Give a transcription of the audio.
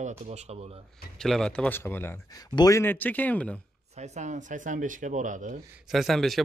Kilovati boshqa bo'ladi. Kilovati boshqa bo'ladi. Bo'yi necha keyin buni? 80, 85 ga boradi. 85 ga.